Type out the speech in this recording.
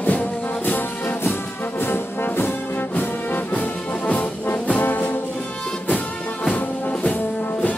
(no speech)